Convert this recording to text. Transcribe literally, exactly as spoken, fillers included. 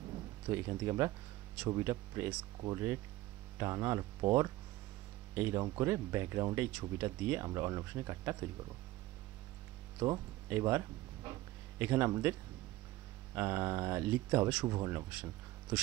তো এখান থেকে আমরা ছবিটা প্রেস করে টানার পর এইরকম করে ব্যাকগ্রাউন্ডে এই ছবিটা দিয়ে আমরা অন্নপ্রাশনের কার্ডটা তৈরি করব। তো এবার এখানে আমাদের লিখতে হবে শুভ অন্নপ্রাশন। তো।